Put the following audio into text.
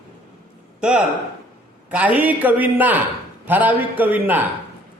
तर काही कवींना, ठराविक कवींना.